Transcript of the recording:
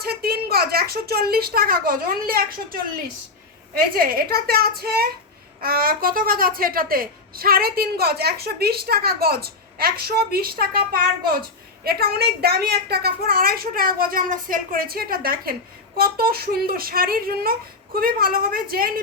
3 গজ, 140 টাকা গজ, অনলি 140। এই যে এটাতে আছে কত গজ আছে এটাতে? 3.5 গজ, 120 টাকা গজ, 120 টাকা পার গজ। এটা অনেক দামি একটা কাপড়, 250 টাকা গজে আমরা সেল করেছি। এটা দেখেন কত সুন্দর, শাড়ির জন্য খুবই ভালো হবে। যে।